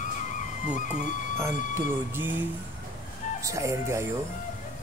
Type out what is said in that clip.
Buku antologi syair Gayo.